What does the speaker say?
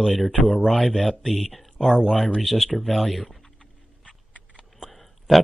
To arrive at the RY resistor value. That